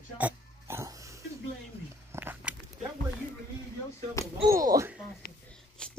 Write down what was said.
Just blame me. That way you relieve yourself of all responsibility.